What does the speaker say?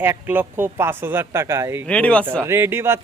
1,05,000 টাকা এই রেডি বাচ্চা? রেডি বাচ্চা।